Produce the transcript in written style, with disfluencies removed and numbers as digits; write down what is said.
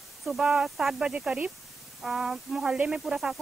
सुबह 7 बजे करीब मोहल्ले में पूरा साफ।